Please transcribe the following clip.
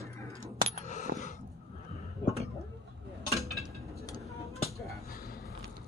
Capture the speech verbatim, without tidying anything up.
What, the burgers? Yeah. Just call that guy.